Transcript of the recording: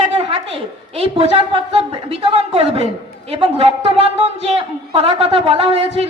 হাতে এই প্রচারপত্র বিতরণ করবেন এবং রক্তবন্ধন যে করার কথা বলা হয়েছিল।